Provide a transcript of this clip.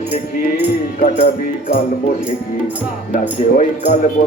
শিখি কাটাবি কাল বসে কি নাচে ওই কাল।